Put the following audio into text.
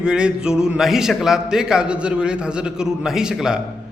वेळेत जोडू नाही शकला, ते कागद जर वेळेत हजर करू नाही शकला.